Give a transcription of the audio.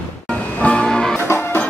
(no speech)